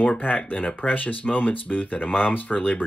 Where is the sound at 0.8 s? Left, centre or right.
Left.